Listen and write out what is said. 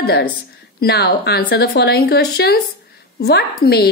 Others. Now answer the following questions. What makes